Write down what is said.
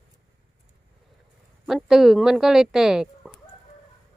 มันตึงมันก็เลยแตก